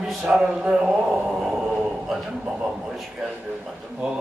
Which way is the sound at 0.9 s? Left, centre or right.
Centre.